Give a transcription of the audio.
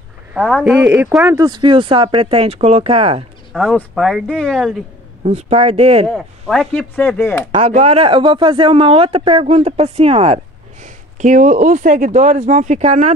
Ah, não. E quantos fios a senhora pretende colocar? Ah, uns par dele. Uns par dele? É. Olha aqui pra você ver. Agora eu vou fazer uma outra pergunta pra senhora. Que os seguidores vão ficar na